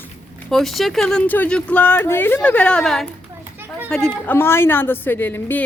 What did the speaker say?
Hoşça kalın çocuklar diyelim mi beraber? Hadi ama aynı anda söyleyelim. Bir.